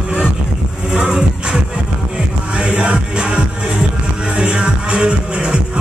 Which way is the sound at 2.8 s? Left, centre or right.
Right.